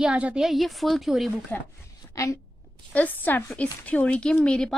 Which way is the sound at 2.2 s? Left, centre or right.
Left.